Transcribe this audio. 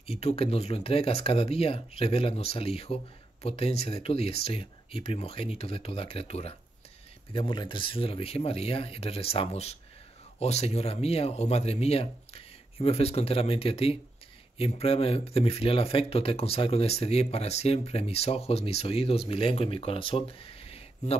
Y tú que nos lo entregas cada día, revélanos al Hijo, potencia de tu diestra y primogénito de toda criatura. Pidamos la intercesión de la Virgen María y le rezamos. Oh Señora mía, oh Madre mía, yo me ofrezco enteramente a ti, y en prueba de mi filial afecto te consagro en este día y para siempre mis ojos, mis oídos, mi lengua y mi corazón, una